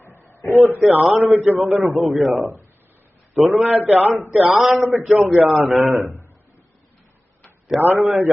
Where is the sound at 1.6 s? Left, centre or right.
Centre.